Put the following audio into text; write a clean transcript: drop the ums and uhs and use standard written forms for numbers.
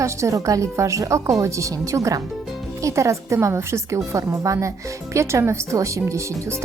Każdy rogalik waży około 10 gram. I teraz, gdy mamy wszystkie uformowane, pieczemy w 180